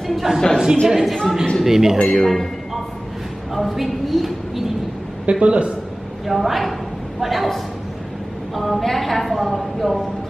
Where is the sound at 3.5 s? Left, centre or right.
Centre.